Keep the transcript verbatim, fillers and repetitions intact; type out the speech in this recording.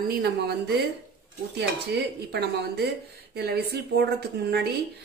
தண்ணி நம்ம வந்து ஊற்றியாச்சு. இப்போ நம்ம வந்து இதில் விசில் போடுறதுக்கு முன்னாடி